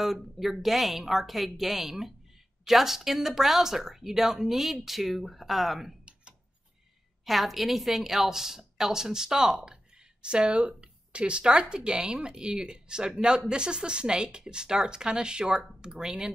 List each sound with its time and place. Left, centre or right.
0.0 s speech: centre
7.2 s a woman's voice: centre